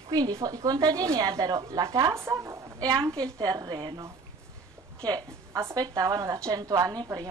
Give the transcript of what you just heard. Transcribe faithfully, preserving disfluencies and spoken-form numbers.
Quindi i contadini ebbero la casa e anche il terreno che aspettavano da cento anni prima.